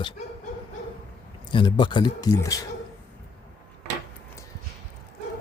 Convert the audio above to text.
Yani bakalit değildir.